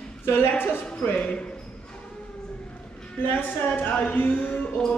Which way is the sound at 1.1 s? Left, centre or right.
Left.